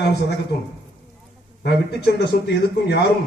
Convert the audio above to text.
சதகத்தும். நான் விட்டு சென்ற சொத்து எதுக்கும் யாரும்.